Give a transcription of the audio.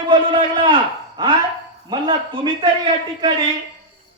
बोलू लागला. हा, म्हणला तुम्ही तरी या ठिकाणी.